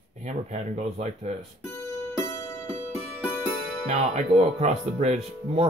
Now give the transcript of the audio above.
The hammer pattern goes like this. Now I go across the bridge more